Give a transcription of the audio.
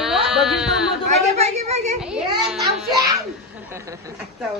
बघील तो मग. बागे बागे बागे.